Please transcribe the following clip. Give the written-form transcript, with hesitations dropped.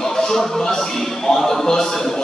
Showed mercy on the person who